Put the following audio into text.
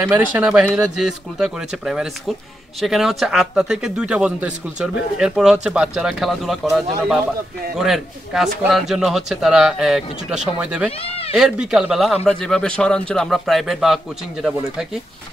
Primary সেনাবাহিনীরা যে স্কুলটা করেছে প্রাইমারি স্কুল, সেখানে হচ্ছে 8টা থেকে 2টা পর্যন্ত স্কুল চলবে। এরপর হচ্ছে বাচ্চারা খেলাধুলা করার জন্য বা ঘরের কাজ করার জন্য হচ্ছে তারা কিছুটা সময় দেবে। এর বিকালবেলা আমরা যেভাবে শহরাঞ্চলে আমরা প্রাইভেট বা কোচিং যেটা বলে থাকি,